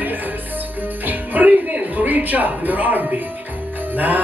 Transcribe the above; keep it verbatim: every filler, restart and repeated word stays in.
Breathe in to reach up with your arm beak. Now.